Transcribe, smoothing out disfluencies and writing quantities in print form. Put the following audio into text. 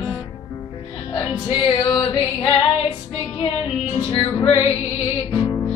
Until the ice begin to break.